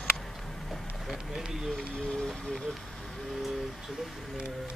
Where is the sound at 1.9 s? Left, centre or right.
Left.